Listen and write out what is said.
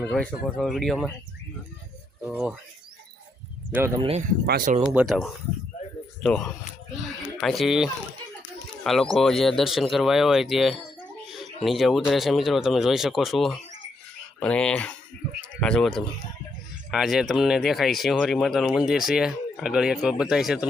જોઈ શકો છો વિડીયોમાં. તો જો તમને પાછળનું બતાવું. તો અહીંથી આ લોકો જે દર્શન કરવા આવ્યા હોય તે નીચે ઉતરે છે મિત્રો, તમે જોઈ શકો છો. અને આ જુઓ તમે, આ જે તમને દેખાય શિહોરી માતાનું મંદિર છે. આગળ એક બતાય છે તમને.